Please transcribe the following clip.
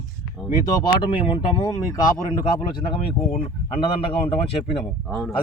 మీతో పాటు మేము ఉంటాము, మీ కాపు రెండు కాపులు వచ్చినాక మీకు అండదండగా ఉంటామని చెప్పినాము. అవును.